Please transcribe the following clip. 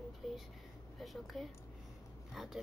Please press OK. After.